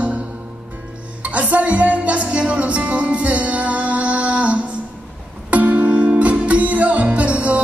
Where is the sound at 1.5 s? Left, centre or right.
Right.